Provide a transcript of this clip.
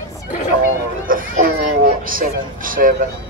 Of the 477.